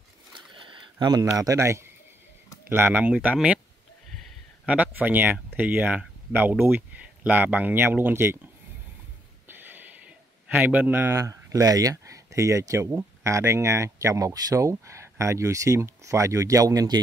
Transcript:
Đó, mình tới đây là 58 m. Đất và nhà thì đầu đuôi là bằng nhau luôn anh chị. Hai bên lề á, thì chủ đang trồng một số dừa sim và dừa dâu nha anh chị.